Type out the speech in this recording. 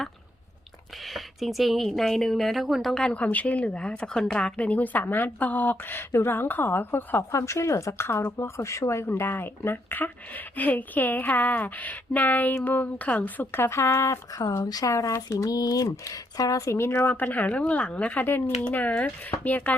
จริงๆ อีกนัยหนึ่งนะ ถ้าคุณต้องการความช่วยเหลือจากคนรักเดือนนี้คุณสามารถบอก หรือร้องขอความช่วยเหลือจากเขาแล้วว่าเขาช่วยคุณได้นะคะโอเคค่ะ ในมุมของสุขภาพของชาวราศีมีน ชาวราศีมีนระวังปัญหาเรื่องหลังนะคะ เดือนนี้นะ มีอาการ